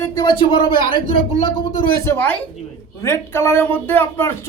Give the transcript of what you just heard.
দেখতে পাচ্ছি বড় ভাই আরেক জোড়া গোল্লা কবুতর রয়েছে ভাই, রেড কালারের মধ্যে আপনার।